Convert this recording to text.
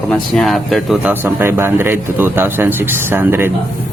Performance niya after 2,500 to 2,600.